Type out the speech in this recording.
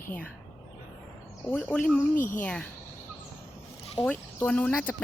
Here. โอ้ย only mommy here. โอ้ยตัวนู้นน่าจะเป็น